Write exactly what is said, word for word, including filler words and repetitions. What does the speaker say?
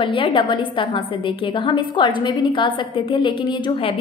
लिया डबल इस तरह से। देखिएगा हम इसको अर्ज में भी निकाल सकते थे, लेकिन ये जो हैवी।